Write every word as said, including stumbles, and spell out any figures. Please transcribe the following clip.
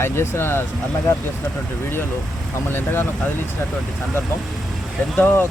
ఆయన చేసిన, అన్నగారు చేస్తున్నటువంటి వీడియోలు మమ్మల్ని ఎంతగానో కదిలించినటువంటి సందర్భం ఎంతో.